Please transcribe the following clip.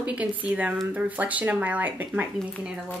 You can see them. The reflection of my light might be making it a little